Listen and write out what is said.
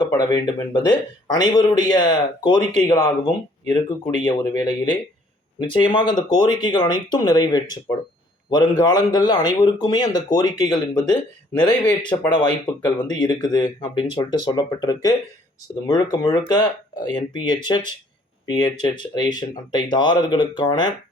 வேண்டும் என்பது அனைவருடைய கோரிக்கைகளாகவும் இருக்கக்கூடிய ஒரு வேளையிலே நிச்சயமாக அந்த கோரிக்கைகள் அனைத்தும் நிறைவேற்றப்படும். வருங்காலங்களில் அனைவருக்குமே அந்த கோரிக்கைகள் என்பது நிறைவேற்றப்பட வாய்ப்புகள் வந்து இருக்குது அப்படின்னு சொல்லிட்டு சொல்லப்பட்டிருக்கு. ஸோ இது முழுக்க முழுக்க NPHH PHH ration அட்டைதாரர்களுக்கான.